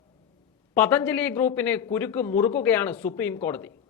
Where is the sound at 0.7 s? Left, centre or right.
Centre.